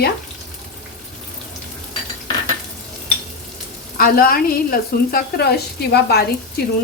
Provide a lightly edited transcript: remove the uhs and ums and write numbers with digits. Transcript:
आलं आणि लसूणचा क्रश किंवा बारीक चिरून.